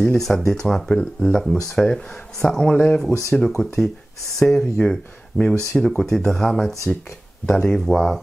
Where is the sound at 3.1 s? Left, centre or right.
Left.